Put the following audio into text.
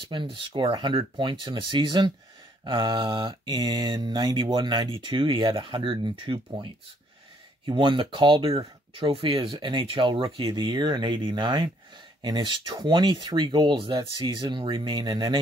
To score 100 points in a season. In 91-92, he had 102 points. He won the Calder Trophy as NHL Rookie of the Year in 89, and his 23 goals that season remain an